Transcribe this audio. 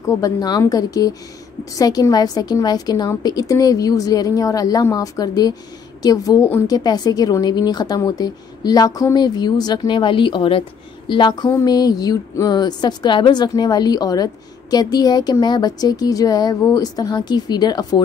को बदनाम करके सेकंड वाइफ के नाम पे इतने व्यूज़ ले रही हैं और अल्लाह माफ़ कर दे कि वो उनके पैसे के रोने भी नहीं ख़त्म होते। लाखों में व्यूज़ रखने वाली औरत, लाखों में सब्सक्राइबर्स रखने वाली औरत कहती है कि मैं बच्चे की जो है वो इस तरह की फीडर अफोर्ड।